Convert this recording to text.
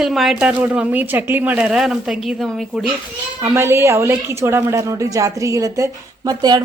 ಮಾಡಿಟ್ಟಾರ ನೋಡ್ರಿ ಮಮ್ಮಿ, ಚಕ್ಲಿ ಮಾಡ್ಯಾರ ನಮ್ಮ ತಂಗಿದ ಮಮ್ಮಿ ಕೂಡಿ. ಆಮೇಲೆ ಅವಲಕ್ಕಿ ಚೋಡ ಮಾಡ್ಯಾರ ನೋಡ್ರಿ ಜಾತ್ರೆಗೆ ಇರತ್ತೆ. ಮತ್ತು ಎರಡು.